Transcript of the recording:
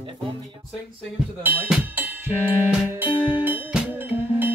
If only Sing into the mic.